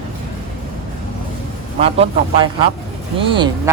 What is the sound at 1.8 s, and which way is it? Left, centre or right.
Speech, centre.